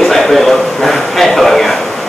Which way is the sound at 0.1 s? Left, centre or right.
Centre.